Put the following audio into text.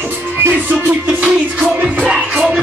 This'll keep the fiends coming back, coming.